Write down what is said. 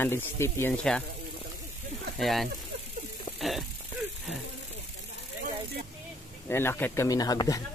100 step yan siya. Ayan. Ayan, akyat kami na hagdan.